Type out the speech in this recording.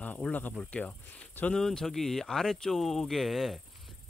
올라가 볼게요. 저는 저기 아래쪽에